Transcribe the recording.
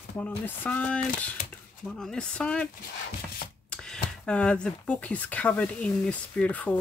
One on this side, one on this side. The book is covered in this beautiful